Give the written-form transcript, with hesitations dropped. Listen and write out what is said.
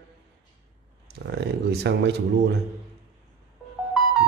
Đấy, gửi sang máy chủ luôn này.